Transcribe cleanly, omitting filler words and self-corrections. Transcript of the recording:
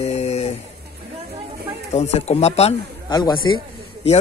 Tonsecomapan, algo así. Y